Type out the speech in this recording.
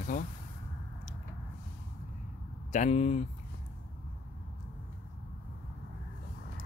그래서 짠!